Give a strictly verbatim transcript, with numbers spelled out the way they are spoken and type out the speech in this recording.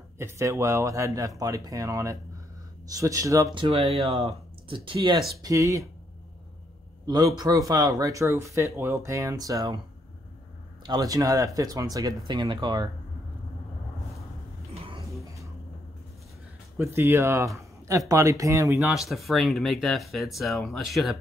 It fit well. It had an F-body pan on it. Switched it up to a, uh, it's a T S P low profile retrofit oil pan, so I'll let you know how that fits once I get the thing in the car. With the uh, F-body pan, we notched the frame to make that fit, so I should have